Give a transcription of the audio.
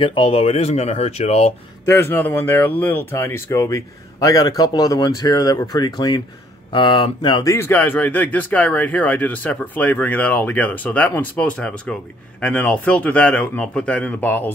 Although it isn't going to hurt you at all. There's another one there, a little tiny SCOBY. I got a couple other ones here that were pretty clean. Now these guys right there, this guy right here, I did a separate flavoring of that altogether. So that one's supposed to have a SCOBY. And then I'll filter that out and I'll put that in the bottles.